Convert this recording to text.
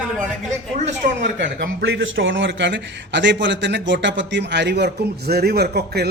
വേണമെങ്കിൽ full stone വർക്കാണ്, complete stone വർക്കാണ്. അതേപോലെ തന്നെ ഗോട്ടാപ്പത്തിയും അരി വർക്കും സെറി വർക്കും ഒക്കെ.